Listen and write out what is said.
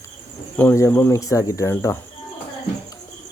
മൂന്ന് ചെമ്പും മിക്സ് ആക്കിയിട്ടാണ് കേട്ടോ.